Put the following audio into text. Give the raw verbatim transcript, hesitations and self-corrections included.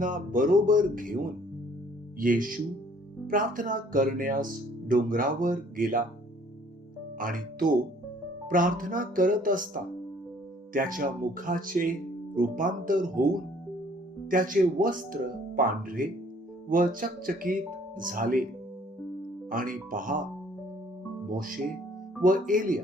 बरोबर घेऊन येशू प्रार्थना करण्यास डोंगरावर गेला आणि तो प्रार्थना करत असता त्याच्या मुखाचे रूपांतर होऊन त्याचे वस्त्र पांढरे व चकचकीत झाले. आणि पहा, मोशे व एलिया.